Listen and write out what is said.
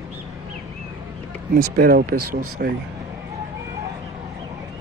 Vamos esperar o pessoal sair.